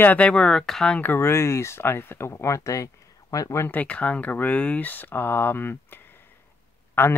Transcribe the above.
Yeah, they were kangaroos, weren't they? Weren't they kangaroos? And